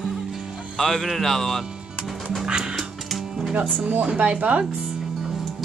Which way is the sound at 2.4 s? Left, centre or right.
Centre.